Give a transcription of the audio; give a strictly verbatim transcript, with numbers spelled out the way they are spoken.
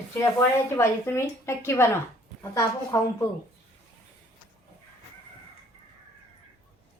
चिळ्या पोळ्याची भाजी तुम्ही नक्की बनवा. आता आपण खाऊन पाहू.